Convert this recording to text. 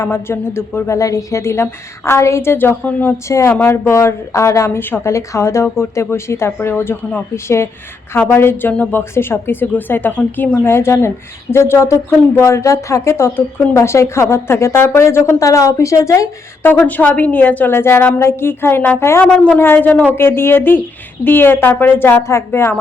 আমার জন্য দুপুরবেলা রেখে দিলাম। আর এই যে যখন হচ্ছে আমার বর আর আমি সকালে খাওয়া দাওয়া করতে বসি, তারপরে ও যখন অফিসে খাবারের জন্য বক্সে সব কিছু গোছায়, তখন কি মনে হয় জানেন, যে যতক্ষণ বররা থাকে ততক্ষণ বাসায় খাবার থাকে, তারপরে যখন তারা অফিসে যায় তখন সবই নিয়ে চলে যায়। আর আমরা কি খাই না খাই, আমার মনে হয় যেন ওকে দিয়ে দিই, দিয়ে তারপরে যা থাকবে।